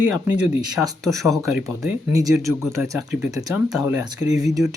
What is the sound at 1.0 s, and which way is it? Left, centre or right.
Speech, centre.